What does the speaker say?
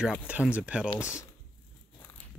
Drop tons of petals.